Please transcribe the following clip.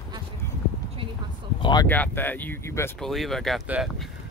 Ashley, Trinity Hostel. Oh, I got that. You best believe I got that.